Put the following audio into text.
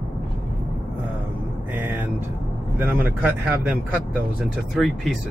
And then I'm going to have them cut those into three pieces.